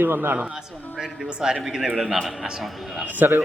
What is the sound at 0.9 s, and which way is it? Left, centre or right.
Speech, centre.